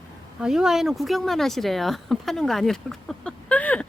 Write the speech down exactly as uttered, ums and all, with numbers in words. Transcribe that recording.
아, 이 아이는 구경만 하시래요. 파는 거 아니라고.